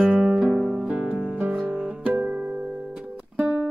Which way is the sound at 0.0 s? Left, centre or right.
Centre.